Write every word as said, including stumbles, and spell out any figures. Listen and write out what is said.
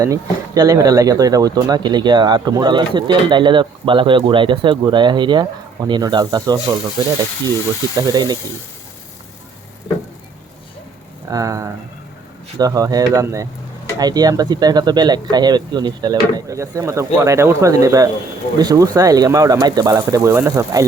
জানি তেলে ফেটা লাগে তো এটা হইতো না, কেলে গিয়া আর তো মোড়া লাগছে। তেল ডাইলে বালা করে ঘুরাইতেছে, ঘুরাইয়া হেরিয়া অন্যান্য ডালতাছে অল্প অল্প করে। এটা কি হইব, চিত্তা ফেটাই নাকি? আহ দেখো হে জানে আইডিয়া। আমরা চিত্তা ফেটা তো বেলেগ খাই, হে কি স্টাইলে বানাই, ঠিক আছে। মতলব কড়াইটা উঠবা দিলে বেশি উঁচা এলিগে মাওটা মাইতে বালা করে বইবা না সব।